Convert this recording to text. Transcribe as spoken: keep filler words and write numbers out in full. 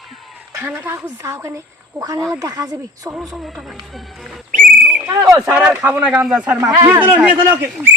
থানাটা এখন যাও ওখানে, ওখানে হলে দেখা যাবে। চলো চলো, ওটা বাড়ি চলো। ও স্যার, আর খাবো না গাঞ্জা স্যার, মাফ করে দিন, স্যার। নিয়ে চলো, নিয়ে চলো ওকে।